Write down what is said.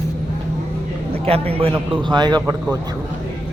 Camping పోయినప్పుడు హాయిగా పడుకోవచ్చు.